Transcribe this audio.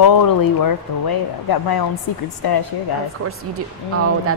Totally worth the wait. I've got my own secret stash here, guys. Of course you do. Oh,